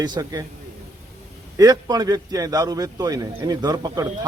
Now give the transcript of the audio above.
શકે. એક પણ વ્યક્તિ અહીં દારૂ વેચતો હોય ને એની ધરપકડ.